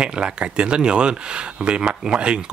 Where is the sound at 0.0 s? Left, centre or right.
Right.